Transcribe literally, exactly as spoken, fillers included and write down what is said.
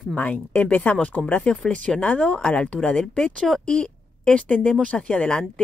Mind. Empezamos con brazo flexionado a la altura del pecho y extendemos hacia adelante.